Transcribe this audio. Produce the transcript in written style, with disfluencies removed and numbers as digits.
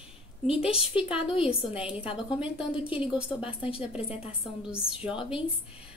Me testificado isso, né? Ele estava comentando que ele gostou bastante da apresentação dos jovens.